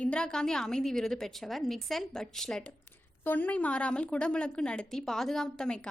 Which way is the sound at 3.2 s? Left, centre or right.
Left.